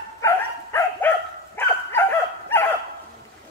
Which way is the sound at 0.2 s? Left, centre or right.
Centre.